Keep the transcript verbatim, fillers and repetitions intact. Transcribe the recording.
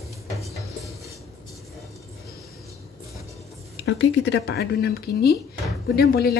Okey, kita dapat adunan begini. Kemudian bolehlah